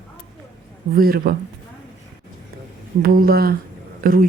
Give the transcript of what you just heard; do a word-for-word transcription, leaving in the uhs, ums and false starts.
Вирва. Була.